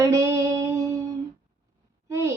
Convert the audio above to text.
હે.